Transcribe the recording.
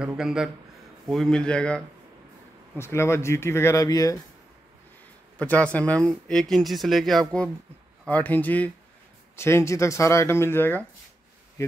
घरों के अंदर, वो भी मिल जाएगा। उसके अलावा GT वगैरह भी है, 50 mm, 1 इंची से लेके आपको 8 इंची 6 इंची तक सारा आइटम मिल जाएगा। ये।